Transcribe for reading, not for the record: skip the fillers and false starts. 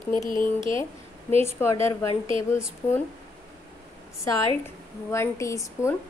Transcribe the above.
लेंगे, मिर्च powder 1 tablespoon, salt 1 teaspoon.